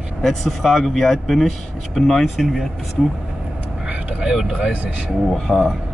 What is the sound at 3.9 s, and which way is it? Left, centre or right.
Vehicle, right.